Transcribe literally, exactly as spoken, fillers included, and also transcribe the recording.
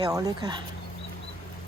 วเลยค่ะ